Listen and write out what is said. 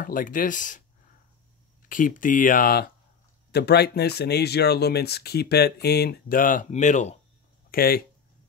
Like this. Keep the brightness and HDR lumens, keep it in the middle. Okay.